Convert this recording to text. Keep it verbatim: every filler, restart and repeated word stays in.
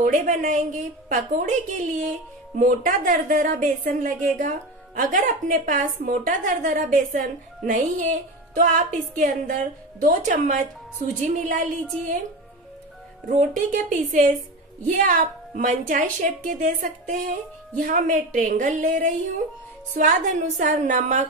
पकौड़े बनाएंगे। पकौड़े के लिए मोटा दरदरा बेसन लगेगा। अगर अपने पास मोटा दरदरा बेसन नहीं है तो आप इसके अंदर दो चम्मच सूजी मिला लीजिए। रोटी के पीसेस ये आप मनचाही शेप के दे सकते हैं। यहाँ मैं ट्रेंगल ले रही हूँ। स्वाद अनुसार नमक।